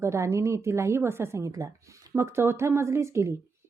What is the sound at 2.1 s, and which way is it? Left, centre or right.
A woman's voice, right.